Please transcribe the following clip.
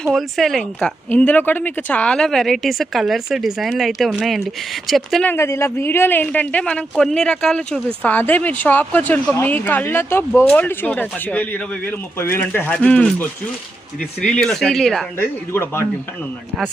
Wholesale. ఇంకా ఇందులో కూడా మీకు చాలా వెరైటీస్, కలర్స్, డిజైన్లు అయితే ఉన్నాయండి. చెప్తున్నాం కదా, ఇలా వీడియోలు ఏంటంటే మనం కొన్ని రకాలు చూపిస్తాం. అదే మీరు షాప్కి వచ్చి అనుకో, మీ కళ్ళతో బోల్డ్ చూడొచ్చు. 10,000, 20,000, 30,000 అంటే హ్యాపీ కొనుక్కోవచ్చు. ఇది శ్రీలీల. శ్రీలీల. అండి. ఇది కూడా బాగా డిమాండ్ ఉందండి.